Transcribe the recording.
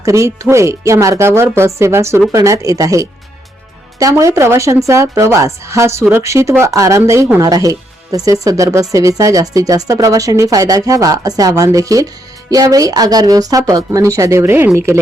साक्री धुळे या मार्गावर बस सेवा सुरू करण्यात येत आहे. त्यामुळे प्रवाशांचा प्रवास हा सुरक्षित व आरामदायी होणार आहे. तसेच सदर बस सेवेचा जास्तीत जास्त प्रवाशांनी फायदा घ्यावा, असे आवाहन देखील यावेळी आगार व्यवस्थापक मनीषा देवरे यांनी केले.